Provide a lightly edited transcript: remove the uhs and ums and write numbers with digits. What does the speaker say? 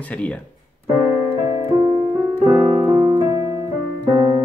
Sería.